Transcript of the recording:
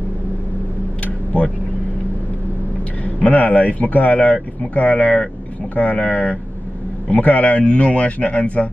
But man, nah lie, if I call her, no one she not answer.